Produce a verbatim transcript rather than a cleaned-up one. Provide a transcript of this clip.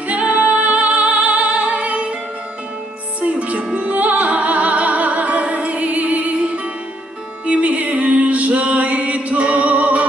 Sei o que amei e me enjeitou.